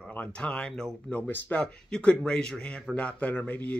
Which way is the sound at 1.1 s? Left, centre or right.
Left.